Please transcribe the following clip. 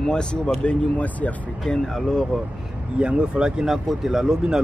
Mwasi oyo babengi mwasi africaine. Alors yango efalaki nakotela lobi na.